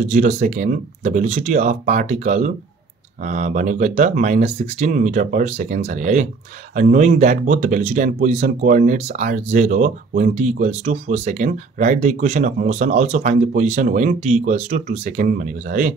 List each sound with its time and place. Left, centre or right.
0.0 s speech: right